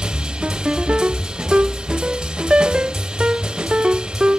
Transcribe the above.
(no speech)